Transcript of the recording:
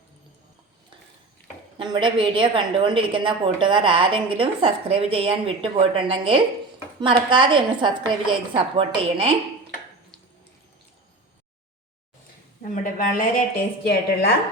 നമ്മുടെ വീഡിയോ കണ്ടുകൊണ്ടിരിക്കുന്ന കൂട്ടുകാർ ആരെങ്കിലും സബ്സ്ക്രൈബ് ചെയ്യാൻ വിട്ടുപോയിട്ടുണ്ടെങ്കിൽ മറക്കാതെ ഒന്ന് സബ്സ്ക്രൈബ് ചെയ്ത് സപ്പോർട്ട് ചെയ്യണേ. നമ്മുടെ വളരെ ടേസ്റ്റി ആയിട്ടുള്ള